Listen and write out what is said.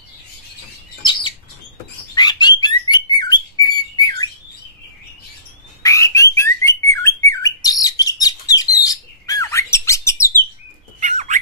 (no speech)